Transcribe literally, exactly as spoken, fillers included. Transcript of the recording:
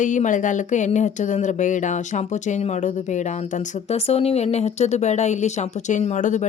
ಈ ಮಳೆಗಾಲಕ್ಕೆ ಎಣ್ಣೆ ಹಚ್ಚೋದಂದ್ರೆ ಬೇಡ, ಶಾಂಪೂ ಚೇಂಜ್ ಮಾಡೋದು ಬೇಡ ಅಂತ ಅನ್ಸುತ್ತೆ. ಸೊ ನೀವು ಎಣ್ಣೆ ಹಚ್ಚೋದು ಬೇಡ, ಇಲ್ಲಿ ಶಾಂಪೂ ಚೇಂಜ್ ಮಾಡೋದು ಬೇಡ.